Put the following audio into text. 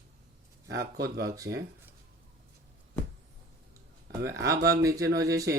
આ આખો જ ભાગ છે. હવે આ ભાગ નીચેનો જે છે.